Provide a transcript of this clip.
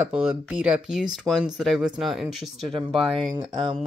Couple of beat up used ones that I was not interested in buying.